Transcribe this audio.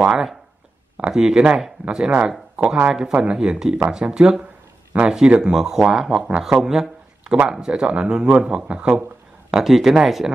Khóa này. Thì cái này nó sẽ là có hai cái phần là hiển thị bản xem trước này khi được mở khóa hoặc là không nhé. Các bạn sẽ chọn là luôn luôn hoặc là không. Thì cái này sẽ